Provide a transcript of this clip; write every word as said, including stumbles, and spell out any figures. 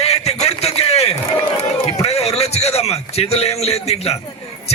చేతి గుర్తుకే. ఇప్పుడే ఒర్లొచ్చు కదమ్మా, చేతులు ఏం లేదు దీంట్లో.